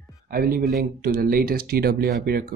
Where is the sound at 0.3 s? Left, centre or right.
Right.